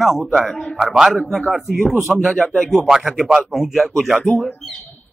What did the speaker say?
होता है। हर बार रचनाकार से ये क्यों समझा जाता है कि वो पाठक के पास पहुंच जाए, कोई जादू है?